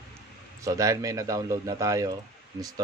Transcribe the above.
So dahil may na-download na tayo, install.